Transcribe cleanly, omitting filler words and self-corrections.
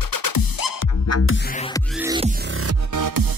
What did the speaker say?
(no speech)